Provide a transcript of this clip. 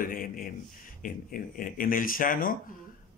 En el llano.